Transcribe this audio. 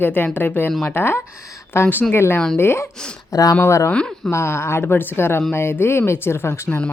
అయితే ఎంటర్ అయిపోయాయి అనమాట. ఫంక్షన్కి వెళ్ళామండి రామవరం. మా ఆడపడుచు గారు అమ్మాయిది మెచ్యూర్ ఫంక్షన్ అనమాట.